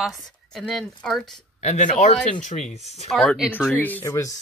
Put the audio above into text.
And then art. And then art and trees. Art and trees. It was.